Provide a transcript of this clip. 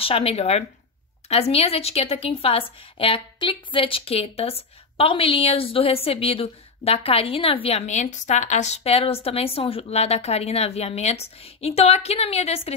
Achar melhor. As minhas etiquetas quem faz é a Clix Etiquetas, palmilhinhas do recebido da Karina Aviamentos, tá? As pérolas também são lá da Karina Aviamentos. Então, aqui na minha descrição